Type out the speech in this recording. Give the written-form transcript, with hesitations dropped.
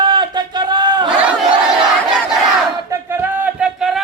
अटक करा, अटक करा, अटक करा.